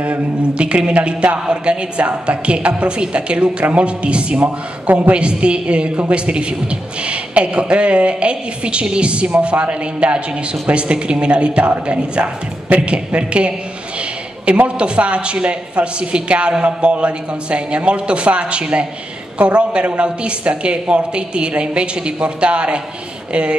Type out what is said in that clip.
Di criminalità organizzata che approfitta, che lucra moltissimo con questi rifiuti. Ecco, è difficilissimo fare le indagini su queste criminalità organizzate. Perché? Perché è molto facile falsificare una bolla di consegna, è molto facile corrompere un autista che porta i tir e invece di portare